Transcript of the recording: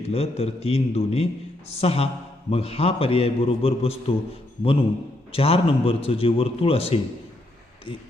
तर 3 दुणे 6. मग हा पर्याय बरोबर बसतो, म्हणून 4 नंबरचं जे वर्तुळ असेल ते.